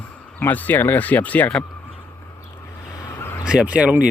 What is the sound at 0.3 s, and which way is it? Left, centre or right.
Speech, left.